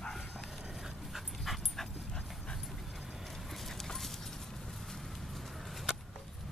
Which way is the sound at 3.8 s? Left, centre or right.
Centre.